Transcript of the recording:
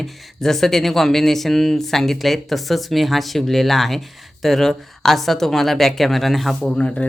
जसं त्याने कॉम्बिनेशन सांगितलं आहे तसंच मी हा शिवलेला आहे. तर असा तुम्हाला बॅक कॅमेराने हा पूर्ण ड्रेस.